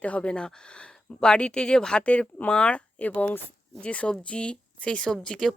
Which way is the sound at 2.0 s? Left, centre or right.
Left.